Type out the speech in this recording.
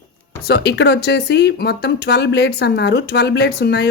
So ఇక్కడ వచ్చేసి మొత్తం 12 బ్లేడ్స్ అన్నారు. 12 బ్లేడ్స్ ఉన్నాయో.